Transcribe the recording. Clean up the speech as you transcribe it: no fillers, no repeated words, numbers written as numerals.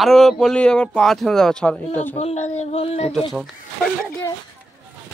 আরো পড়লি একবার পা ঠেলে যাওয়া। ছাড় এটা, ছাড় এটা, ছাড়। ফোনটা দে।